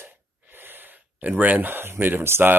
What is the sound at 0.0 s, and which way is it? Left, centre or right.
Speech, right.